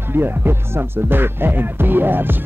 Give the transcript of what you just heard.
Bliver et som salat af en biatch.